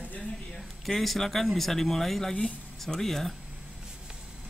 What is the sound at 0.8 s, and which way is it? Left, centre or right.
Speech, centre.